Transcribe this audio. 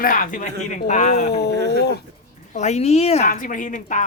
30 นาทีหนึ่ง โอ้ ตา โหอะไรเนี่ย 30 นาทีหนึ่งตา